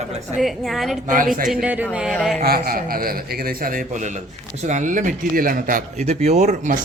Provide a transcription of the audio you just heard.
ഇത് ഞാനെടുത്ത ബിറ്റിന്റെ ഒരു നേരെ. അതെ, ഏകദേശം അതേപോലെ ഉള്ളത്. പക്ഷെ നല്ല മെറ്റീരിയലാണ് കേട്ടോ. ഇത് പ്യൂർ.